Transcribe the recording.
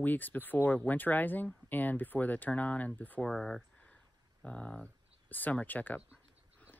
Weeks before winterizing and before the turn on and before our summer checkup.